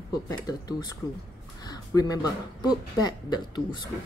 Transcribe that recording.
Put back the two screw. Remember, put back the two screw.